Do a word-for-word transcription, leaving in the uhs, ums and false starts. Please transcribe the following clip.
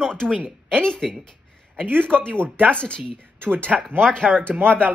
Not doing anything, and you've got the audacity to attack my character, my values.